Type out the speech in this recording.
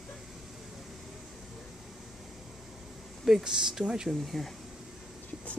Big storage room in here.